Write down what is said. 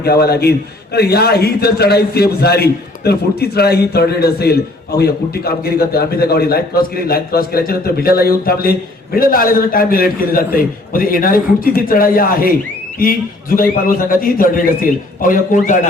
घ्यावा लागेल, कारण या ही जर चढाई सेफ झाली तर पुढची चढाई ही थर्ड रेड असेल. पाहूया कुठली कामगिरी करते अमिता गावडे. लाईन क्रॉस केली. लाईन क्रॉस केल्याच्या नंतर मिडलला येऊन थांबले. मिडलला आल्यानंतर टाइम लेट केले जाते. म्हणजे येणारी पुढची जी चढाई आहे ती जुगाई पालव संघाची ही थर्ड रेड असेल. पाहूया कोण जाणार.